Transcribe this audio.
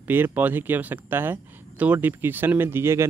पेड़ पौधे की आवश्यकता है तो वो डिस्क्रिप्शन में दिए गए।